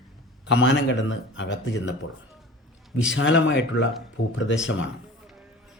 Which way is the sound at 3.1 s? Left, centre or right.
Left.